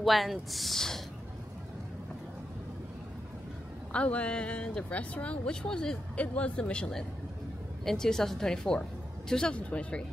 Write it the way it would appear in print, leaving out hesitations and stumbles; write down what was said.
I went to the restaurant, which was it? It was the Michelin in 2024, 2023.